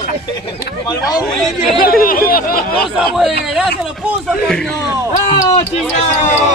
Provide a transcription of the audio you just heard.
Malvado, güey. Puso, güey, ya se lo puso, coño. ¡Ah, chingado!